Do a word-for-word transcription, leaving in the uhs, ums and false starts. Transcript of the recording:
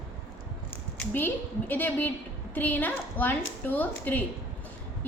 B இதே B த்ரீனா one two three.